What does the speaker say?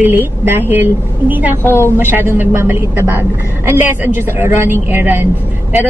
Relate dahil hindi na ako masyadong nagmamaliit na bag unless I'm just running errands. Pero